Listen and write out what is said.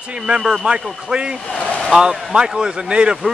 Team member Michael Klee. Michael is a native.